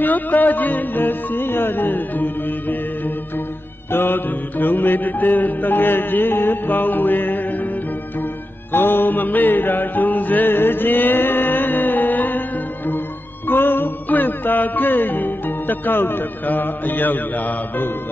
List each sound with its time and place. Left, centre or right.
0.0 s mantra: left
3.9 s mantra: left
8.7 s mantra: left
13.5 s music: left